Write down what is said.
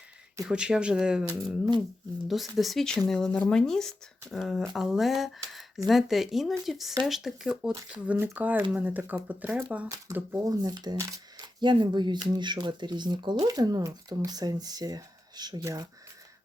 І хоч я вже, ну, досить досвідчений ленорманіст, але, знаєте, іноді все ж таки от виникає в мене така потреба доповнити. Я не боюсь змішувати різні колоди, ну, в тому сенсі, що я